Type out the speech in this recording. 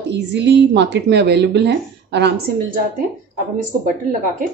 Easily market में available हैं, आराम से मिल जाते हैं। अब हम इसको बटर लगा के।